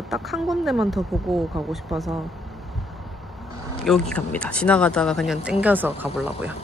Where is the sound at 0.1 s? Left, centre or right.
Centre.